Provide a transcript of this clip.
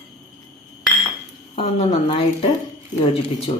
അതൊന്ന് നന്നായിട്ട് യോജിപ്പിച്ചു.